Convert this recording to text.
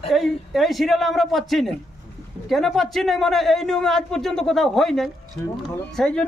এই সিরিয়াল আমরা পাচ্ছি না। কেন পাচ্ছি না? মানে এই নিয়মে আজ পর্যন্ত কোথাও হয় নাই, সেই জন্য।